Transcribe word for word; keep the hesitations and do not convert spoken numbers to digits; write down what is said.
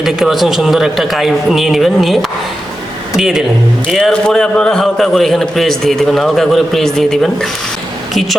দেখতে পাচ্ছেন সুন্দর একটা কাই নিয়ে নেবেন, নিয়ে দিয়ে দিলেন। দেওয়ার পরে আপনারা হালকা করে এখানে প্রেস দিয়ে দিবেন, হালকা করে প্রেস দিয়ে দিবেন। কি।